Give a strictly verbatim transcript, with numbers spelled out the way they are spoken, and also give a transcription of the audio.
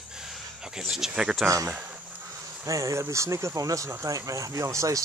Okay, let's check. Take your time, man. Man, you gotta be sneak up on this one, I think, man. Be on the safe.